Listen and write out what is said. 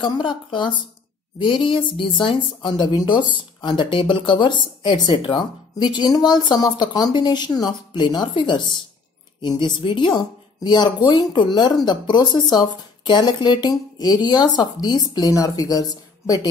Come across various designs on the windows, on the table covers, etc., which involve some of the combination of planar figures. In this video, we are going to learn the process of calculating areas of these planar figures by